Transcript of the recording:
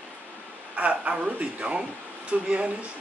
I really don't, to be honest.